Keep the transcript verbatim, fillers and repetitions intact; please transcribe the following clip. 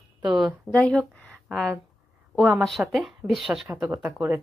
তো যাই হোক, আর ও আমার সাথে বিশ্বাসঘাতকতা করেছে।